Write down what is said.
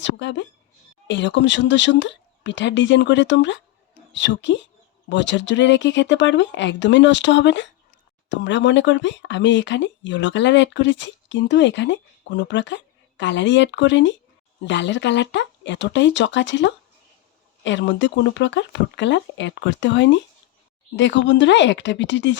শুকাবে। এরকম সুন্দর সুন্দর পিঠার ডিজাইন করে তোমরা শুকিয়ে বছর জুড়ে রেখে খেতে পারবে, একদমই নষ্ট হবে না। তোমরা মনে করবে আমি এখানে yellow colour add করেছি, কিন্তু এখানে কোনো প্রকার কালারই অ্যাড করিনি। ডালের কালারটা এতটাই চকা ছিল, এর মধ্যে কোনো প্রকার food colour add করতে হয়নি। দেখো বন্ধুরা, একটা পিঠে ডিজাইন।